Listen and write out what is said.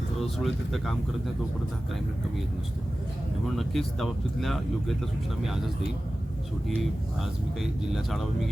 सुरळीतरित्या काम करत नाही तोपर्यंत हा क्राईम रेट कमी येत नसतो. त्यामुळे नक्कीच त्या बाबतीतल्या योग्य त्या सूचना मी आजच देईन. शेवटी आज मी काही जिल्ह्याचा आढावा मी.